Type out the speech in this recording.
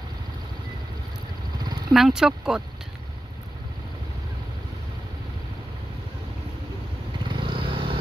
망초꽃.